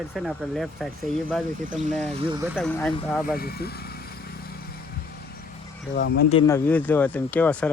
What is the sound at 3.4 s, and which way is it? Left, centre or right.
Speech, left.